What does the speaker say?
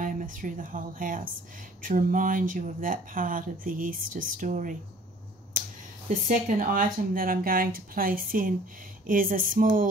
Through the whole house to remind you of that part of the Easter story. The second item that I'm going to place in is a small